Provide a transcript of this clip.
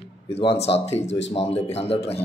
विद्वान साथी जो इस मामले को यहाँ लड़ रहे हैं।